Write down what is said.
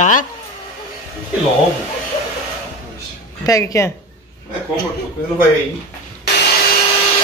Tá? E logo. Pega aqui. É como? A coisa não vai aí.